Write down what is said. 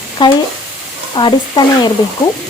ಕೈ ಆಡಿಸ್ತಾನೆ ಇರಬೇಕು.